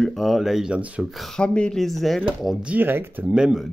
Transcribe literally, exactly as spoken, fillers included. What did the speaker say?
Un, là, il vient de se cramer les ailes en direct, même.